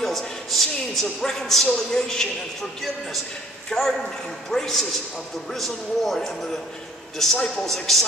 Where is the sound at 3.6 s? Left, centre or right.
Centre.